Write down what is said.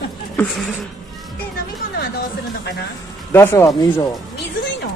で、飲み物はどうするのかな？出すは水。水がいいの？